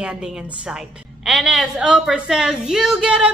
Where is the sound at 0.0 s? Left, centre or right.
Centre.